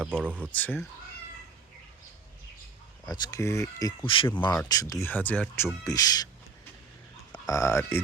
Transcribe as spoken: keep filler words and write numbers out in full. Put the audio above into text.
বড় হচ্ছে। আজকে একুশে মার্চ দুই হাজার চব্বিশ। আর।